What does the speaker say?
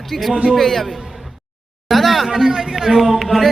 Electric scooty পেয়ে যাবে। দাদা।